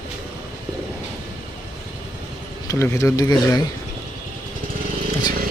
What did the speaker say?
তাহলে ভেতর দিকে যাই। আচ্ছা।